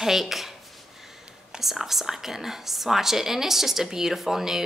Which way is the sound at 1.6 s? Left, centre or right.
Centre.